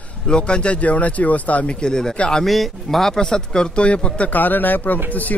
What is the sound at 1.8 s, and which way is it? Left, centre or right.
Speech, centre.